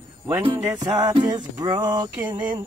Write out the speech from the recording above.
When this heart is broken in